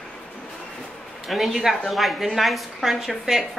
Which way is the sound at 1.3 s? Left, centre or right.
Centre.